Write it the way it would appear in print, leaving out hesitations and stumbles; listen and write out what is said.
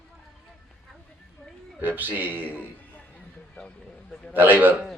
Pepsi தலைவர்.